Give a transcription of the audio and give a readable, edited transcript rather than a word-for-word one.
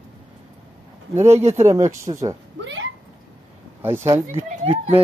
Nereye getireyim öksüzü? Buraya. Hayır sen gütmeye.